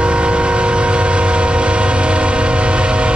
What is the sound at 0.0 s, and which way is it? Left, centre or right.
Train, right.